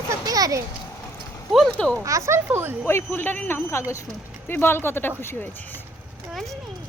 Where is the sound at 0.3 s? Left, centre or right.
Right.